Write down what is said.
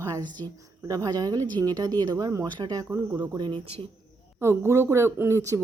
ভাজছি। ওটা ভাজা হয়ে গেলে ঝিঙেটা দিয়ে দেবো। আর মশলাটা এখন গুঁড়ো করে নিচ্ছি। ও গুঁড়ো করে নিচ্ছি।